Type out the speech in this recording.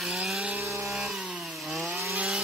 (no speech)